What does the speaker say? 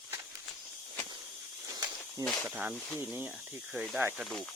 นี่สถานที่นี้ที่เคยได้กระดูก